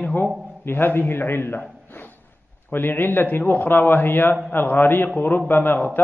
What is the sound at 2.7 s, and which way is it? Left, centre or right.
A man's voice, left.